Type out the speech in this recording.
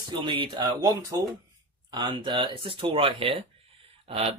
You'll need one tool, and it's this tool right here.